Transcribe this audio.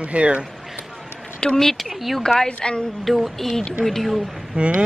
Here. To meet you guys and do Eid with you.